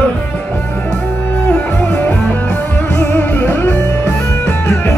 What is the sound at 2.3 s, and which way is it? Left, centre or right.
Music, left.